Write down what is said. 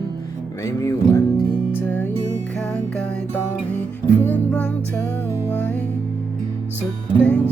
ไม่มีวันที่เธออยู่ข้างกายต่อให้ฝืนรั้งเธอไว้ สุดเพลง